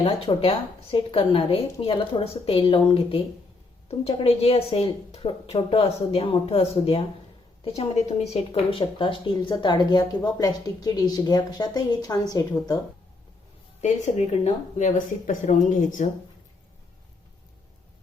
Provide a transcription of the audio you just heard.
याला छोट्या सेट करणारे. मी याला थोडंसं तेल लावून घेते. तुमच्याकडे जे असेल, छोटं असू द्या, मोठं असू द्या, त्याच्यामध्ये तुम्ही सेट करू शकता. स्टीलचं ताट घ्या किंवा प्लॅस्टिकची डिश घ्या, कशातही हे छान सेट होतं. तेल सगळीकडनं व्यवस्थित पसरवून घ्यायचं.